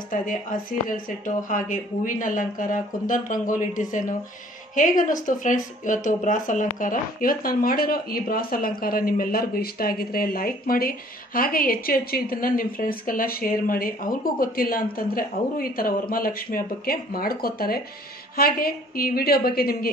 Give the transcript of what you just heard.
ಇದೆ ಆ serial set, ಹಾಗೆ ಹೂವಿನ ಅಲಂಕಾರ, ಕುಂದನ್ ರಂಗೋಲಿ ಡಿಸೈನು ಹೇಗನ್ನಿಸ್ತು ಫ್ರೆಂಡ್ಸ್ ಇವತ್ತು ಬ್ರಾಸ್ ಅಲಂಕಾರ? ಇವತ್ತು ನಾನು ಮಾಡಿರೋ ಈ ಬ್ರಾಸ್ ಅಲಂಕಾರ ನಿಮ್ಮೆಲ್ಲರಿಗೂ ಇಷ್ಟ ಆಗಿದ್ರೆ ಲೈಕ್ ಮಾಡಿ, ಹಾಗೆ ಹೆಚ್ಚು ಹೆಚ್ಚು ಇದನ್ನು ನಿಮ್ಮ ಫ್ರೆಂಡ್ಸ್ಗೆಲ್ಲ ಶೇರ್ ಮಾಡಿ. ಅವ್ರಿಗೂ ಗೊತ್ತಿಲ್ಲ ಅಂತಂದರೆ ಅವರು ಈ ಥರ ವರಮಹಾಲಕ್ಷ್ಮಿ ಹಬ್ಬಕ್ಕೆ ಮಾಡ್ಕೋತಾರೆ. ಹಾಗೆ ಈ ವಿಡಿಯೋ ಬಗ್ಗೆ ನಿಮಗೆ